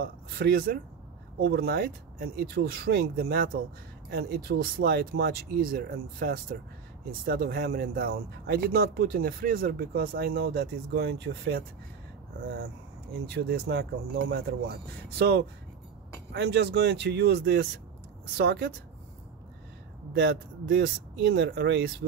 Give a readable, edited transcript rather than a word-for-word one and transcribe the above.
Freezer overnight, and it will shrink the metal and it will slide much easier and faster instead of hammering down. I did not put in the freezer because I know that it's going to fit into this knuckle no matter what. So I'm just going to use this socket that this inner race.